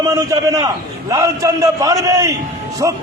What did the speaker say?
কমানো যাবে না, লাল ঝান্ডা বাড়বেই।